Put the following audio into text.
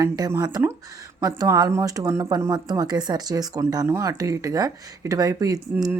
అంటే మాత్రం మొత్తం ఆల్మోస్ట్ ఉన్న పని మొత్తం ఒకేసారి చేసుకుంటాను అటు ఇటుగా. ఇటువైపు.